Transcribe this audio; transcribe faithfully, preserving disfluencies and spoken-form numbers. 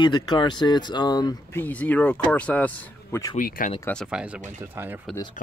The car sits on P zero Corsas, which we kind of classify as a winter tire for this car.